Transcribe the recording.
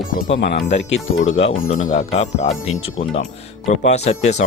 కృప మనందరికీ తోడుగా ఉండునుగాక. ప్రార్థించుకుందాం. కృపా సత్య.